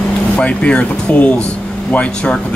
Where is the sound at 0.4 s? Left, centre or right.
Left.